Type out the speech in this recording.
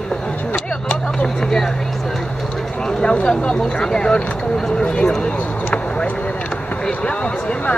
呢個角落頭冇字嘅，右上角冇字嘅。而家冇字啊嘛。